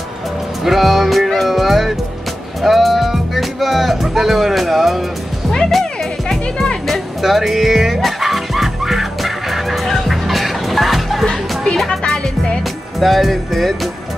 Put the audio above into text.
Grabe naman. Pwede ba dalawa na lang? Pwede! Kahit ilan. Sorry! Pinaka-talented. Talented?